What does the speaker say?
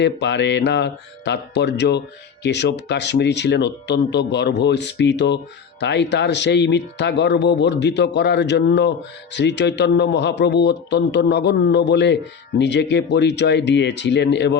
পারে না। তাৎপর্য, কেশব কাশ্মীরি ছিলেন অত্যন্ত গর্বস্ফীত, তাই তার সেই মিথ্যা গর্ব বর্ধিত করার জন্য শ্রীচৈতন্য মহাপ্রভু অত্যন্ত নগণ্য বলে নিজেকে পরিচয় দিয়েছিলেন এবং।